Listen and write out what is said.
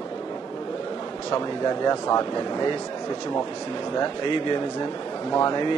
Akşamın ilerleyen saatlerindeyiz. Seçim ofisimizde Eyyübiye'mizin manevi